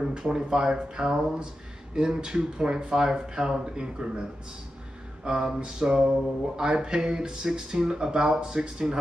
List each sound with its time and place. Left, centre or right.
0.0 s speech: centre
5.2 s speech: centre